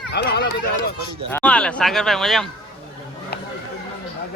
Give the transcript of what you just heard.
હાલો હાલો બધા હાલો. શું હાલે સાગરભાઈ, મજામાં?